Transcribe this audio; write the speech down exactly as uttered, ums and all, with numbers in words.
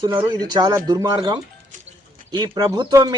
ఇది చాలా దుర్మార్గం. ఈ ప్రభుత్వం.